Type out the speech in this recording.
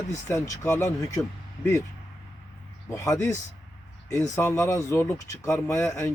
Hadisten çıkarılan hüküm. 1. Bu hadis insanlara zorluk çıkarmaya.